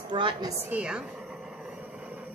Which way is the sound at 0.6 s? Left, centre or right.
Centre.